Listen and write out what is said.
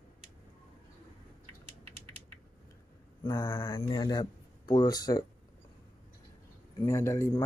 Nah, ini ada pulse. Ini ada 5.